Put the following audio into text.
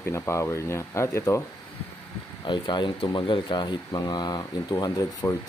Pinapower niya. At ito ay kayang tumagal kahit mga yung 240.